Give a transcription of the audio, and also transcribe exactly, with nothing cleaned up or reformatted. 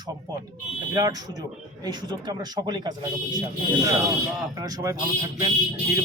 সম্পদ, একটা বিরাট সুযোগ। এই সুযোগকে আমরা সকলেই কাজে লাগাবো ইনশাআল্লাহ। আপনারা সবাই ভালো থাকবেন।